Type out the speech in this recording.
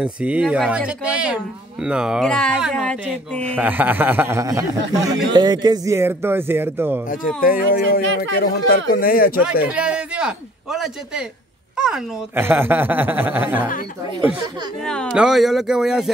Sí, ya. No. Gracias, HT. Es que es cierto, es cierto. HT, yo me quiero juntar con ella, HT. Hola, HT. Ah, no. No, yo lo que voy a hacer.